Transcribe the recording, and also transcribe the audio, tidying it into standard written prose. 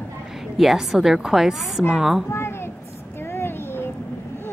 Yes, so they're quite small. It's dirty.